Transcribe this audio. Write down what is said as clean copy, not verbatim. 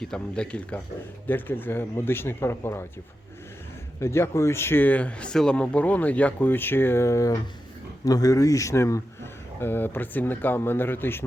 Там декілька медичних препаратів. Дякуючи силам оборони, дякуючи ну, героїчним працівникам енергетичного.